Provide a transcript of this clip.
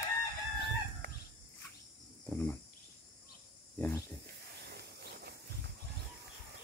Teman-teman. Ya.